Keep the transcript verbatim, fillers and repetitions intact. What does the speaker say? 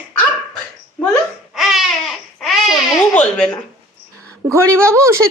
Up বলো, ও বলবে না। ঘড়িবাবু সে।